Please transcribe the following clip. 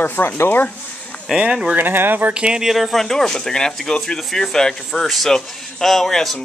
Our front door, and we're going to have our candy at our front door, but they're going to have to go through the fear factor first. So we're going to have some